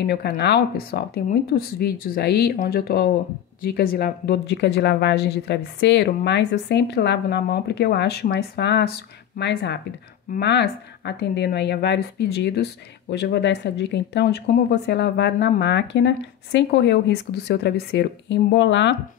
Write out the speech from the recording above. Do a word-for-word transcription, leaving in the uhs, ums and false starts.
Meu canal, pessoal, tem muitos vídeos aí onde eu tô dicas de, dou dica de lavagem de travesseiro, mas eu sempre lavo na mão porque eu acho mais fácil, mais rápido. Mas, atendendo aí a vários pedidos, hoje eu vou dar essa dica então de como você lavar na máquina sem correr o risco do seu travesseiro embolar.